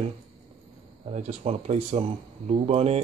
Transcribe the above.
And I just want to place some lube on it.